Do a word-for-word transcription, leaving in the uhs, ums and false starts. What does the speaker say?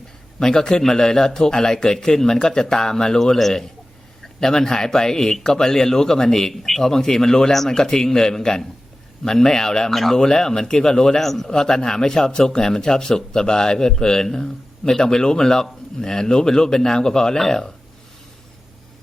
มันก็ขึ้นมาเลยแล้วทุกข์อะไรเกิดขึ้น มันก็จะตามมารู้เลย แล้วมันหายไปอีกก็ไปเรียนรู้กับมันอีกเพราะบางทีมันรู้แล้วมันก็ทิ้งเลยเหมือนกัน มันไม่เอาแล้ว มันรู้แล้ว มันคิดว่ารู้แล้วเพราะตัณหาไม่ชอบสุขไงมันชอบสุขสบายเพลิดเพลิน ไม่ต้องไปรู้มันหรอกนะรู้เป็นรูปเป็นนามก็พอแล้ว